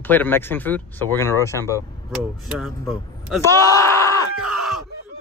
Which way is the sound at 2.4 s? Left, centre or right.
Centre.